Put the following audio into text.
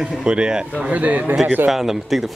Where they at? I think I found them.